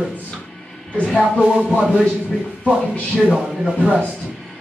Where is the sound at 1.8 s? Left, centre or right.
Centre.